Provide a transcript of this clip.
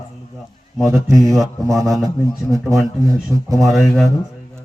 మొదటి వర్తమానాన్ని అందించినటువంటి అశోక్ కుమారయ్య గారు.